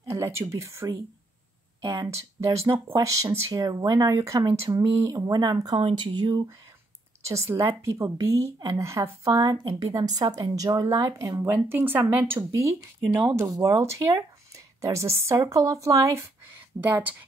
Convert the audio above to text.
And let you be free. And there's no questions here. When are you coming to me? And when I'm coming to you? Just let people be and have fun and be themselves, enjoy life. And when things are meant to be, you know, the world here, there's a circle of life that